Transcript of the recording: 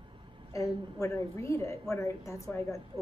And when I read it, that's why I got